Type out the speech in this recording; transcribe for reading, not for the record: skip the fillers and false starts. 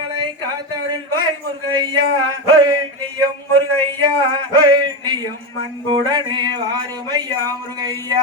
காத்தருள்வாய் முருகையா, நீயும் முருகையா, நீயும் அன்புடனே வாருமையா முருகையா.